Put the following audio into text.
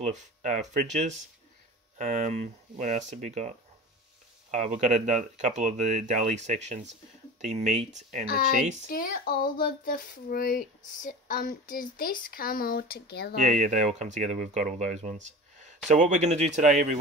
Of fridges. What else have we got? We've got another couple of the deli sections, the meat and the cheese. Do all of the fruits, does this come all together? Yeah, they all come together. We've got all those ones. So what we're going to do today, everyone,